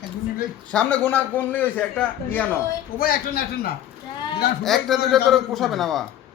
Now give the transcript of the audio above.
সামনে গোনা গুনলেই হয়েছে একটা ইয়ানো। একটা না, একটা না। একটা দুটো করে পোষাবে না বা।